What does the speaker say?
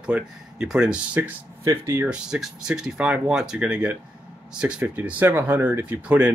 You put in 650 or 665 watts, you're going to get 650 to 700. If you put in